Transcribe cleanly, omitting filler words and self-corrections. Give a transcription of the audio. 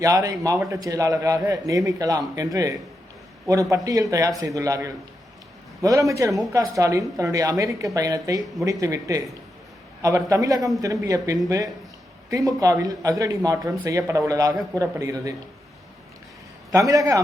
யாரை மாவட்ட செயலாளராக நியமிக்கலாம் என்று ஒரு பட்டியல் தயார் செய்துள்ளார்கள். முதலமைச்சர் மு.க. ஸ்டாலின் தன்னுடைய அமெரிக்க பயணத்தை முடித்துவிட்டு அவர் தமிழகம் திரும்பிய பின்பு திமுகவில் அதிரடி மாற்றம் செய்யப்பட உள்ளதாக கூறப்படுகிறது. தமிழக